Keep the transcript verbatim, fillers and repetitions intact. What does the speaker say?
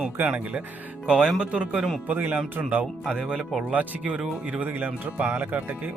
നോക്കുകയാണെങ്കിൽ കോയമ്പത്തൂർക്ക് ഒരു മുപ്പത് കിലോമീറ്റർ ഉണ്ടാവും. അതേപോലെ പൊള്ളാച്ചിക്ക് ഒരു ഇരുപത് കിലോമീറ്റർ, പാലക്കാട്ടേക്ക്.